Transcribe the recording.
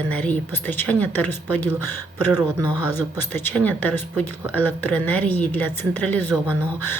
Енергії, постачання та розподілу природного газу, постачання та розподілу електроенергії для централізованого.